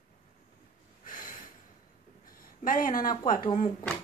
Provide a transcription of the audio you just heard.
Mbale ngenda nakukwata omuggo.